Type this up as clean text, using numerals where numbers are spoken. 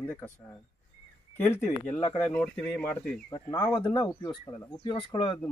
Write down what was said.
ಒಂದೇ ಕಸ ಕೇಳ್ತೀವಿ, ಎಲ್ಲ ಕಡೆ ನೋಡ್ತೀವಿ, ಮಾಡ್ತೀವಿ, ಬಟ್ ನಾವು ಅದನ್ನು ಉಪಯೋಗಿಸ್ಕೊಳ್ಳಲ್ಲ. ಉಪಯೋಗಿಸ್ಕೊಳ್ಳೋದು.